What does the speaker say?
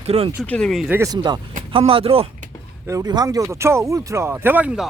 그런 출조점이 되겠습니다. 한마디로 우리 황지오도 초 울트라 대박입니다.